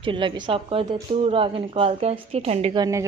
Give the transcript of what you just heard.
चूल्हा भी साफ कर देती हूँ और आगे निकाल के इसकी ठंडी करने।